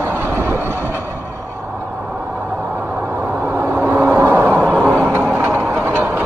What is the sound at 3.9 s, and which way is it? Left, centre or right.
Vehicle, right.